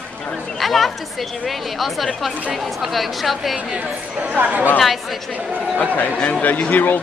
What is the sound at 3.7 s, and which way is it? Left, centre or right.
Speech, right.